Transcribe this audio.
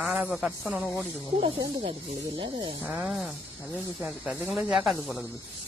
ஆனால் இப்போ கட் பண்ணணும் ஓடிடுவோம். கூட சேர்ந்துக்காது பொழுது இல்லை அது. அது எப்படி சேர்ந்து அதுங்களே சேர்க்காது போல இருக்குது.